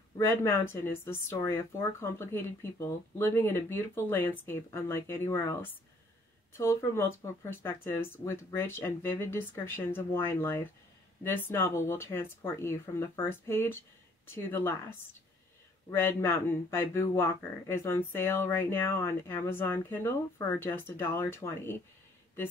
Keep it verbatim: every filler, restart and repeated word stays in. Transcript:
Red Mountain is the story of four complicated people living in a beautiful landscape unlike anywhere else. Told from multiple perspectives with rich and vivid descriptions of wine life, this novel will transport you from the first page to the last. Red Mountain by Boo Walker is on sale right now on Amazon Kindle for just a dollar twenty. This